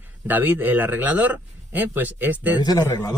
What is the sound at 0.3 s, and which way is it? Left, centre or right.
Speech, right.